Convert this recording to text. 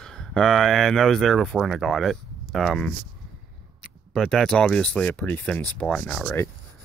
And that was there before and I got it. But that's obviously a pretty thin spot now, right?